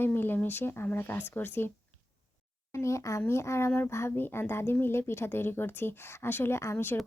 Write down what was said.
মিলেমিশে আমরা কাজ করছি। এখানে আমি আর আমার ভাবি আর দাদি মিলে পিঠা তৈরি করছি। আসলে আমি সেরকম।